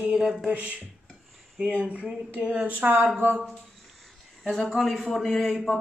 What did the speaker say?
Fehérebbes, ilyen sárga. Ez a kaliforniai.